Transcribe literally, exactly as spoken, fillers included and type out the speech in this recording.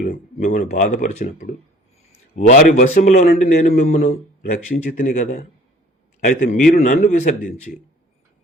మిమ్మల్ని బాధపరిచినప్పుడు వారి వశములో నుండి నేను మిమ్మల్ని రక్షించి తిని కదా. అయితే మీరు నన్ను విసర్జించి.